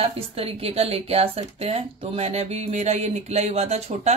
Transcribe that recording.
आप इस तरीके का लेके आ सकते हैं। तो मैंने अभी मेरा ये निकला ही हुआ था छोटा।